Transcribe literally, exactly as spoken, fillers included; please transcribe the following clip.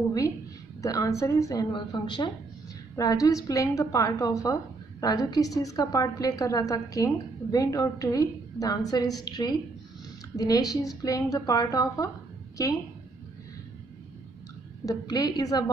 Movie? The answer is annual function. Raju is playing the part of a, Raju किस चीज़ का part play कर रहा था? King, wind और tree? The answer is tree. Dinesh is playing the part of a king. The play is about.